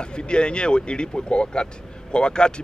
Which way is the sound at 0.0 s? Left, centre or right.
Left.